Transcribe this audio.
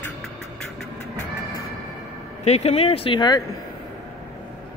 Okay, come here, sweetheart.